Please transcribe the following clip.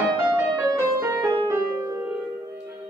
(no speech)